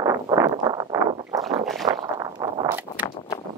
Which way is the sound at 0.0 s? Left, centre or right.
Right.